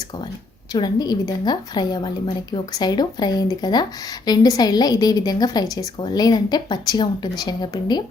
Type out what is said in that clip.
చూడండి, ఈ విధంగా ఫ్రై అవ్వాలి. మనకి ఒక సైడు ఫ్రై అయింది కదా, రెండు సైడ్ల ఇదే విధంగా ఫ్రై చేసుకోవాలి. లేదంటే పచ్చిగా ఉంటుంది శనగపిండి.